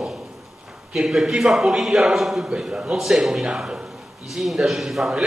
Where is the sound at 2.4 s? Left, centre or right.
Centre.